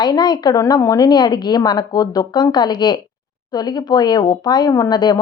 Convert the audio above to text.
అయినా ఇక్కడున్న మునిని అడిగి మనకు దుఃఖం కలిగే తొలగిపోయే ఉపాయం ఉన్నదేమో.